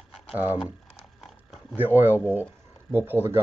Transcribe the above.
The oil will pull the gun.